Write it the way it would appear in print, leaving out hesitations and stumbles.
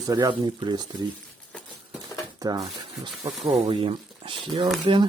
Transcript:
Зарядний пристрій. Так, розпаковуємо ще один.